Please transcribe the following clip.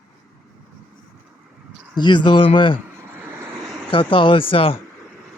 Їздили ми, каталися.